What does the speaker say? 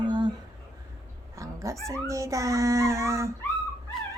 반갑습니다.